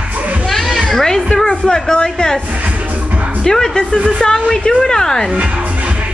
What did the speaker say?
Raise the roof, look, go like this. Do it, this is the song we do it on.